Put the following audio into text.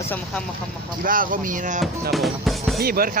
อีบ้าก็มีนะครับ ครับผม มีเบิดครับ